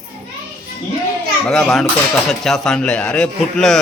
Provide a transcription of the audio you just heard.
बघा भांडखोर कसं चहा सांडलंय. अरे फुटलं.